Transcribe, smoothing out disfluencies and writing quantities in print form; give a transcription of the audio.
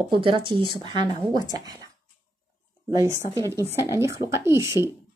وقدرته سبحانه وتعالى. لا يستطيع الإنسان أن يخلق أي شيء.